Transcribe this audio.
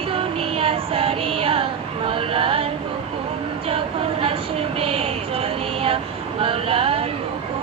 দুনিয়া সারিয়া, মাওলার হুকুম যখন আসবে চলিয়া, মাওলার হুকুম।